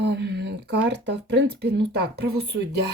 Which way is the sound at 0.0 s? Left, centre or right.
Right.